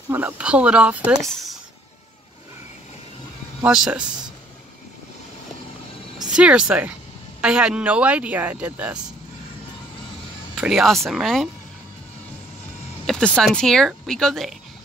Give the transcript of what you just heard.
I'm gonna pull it off this. Watch this. Seriously, I had no idea I did this. Pretty awesome, right? If the sun's here, we go there.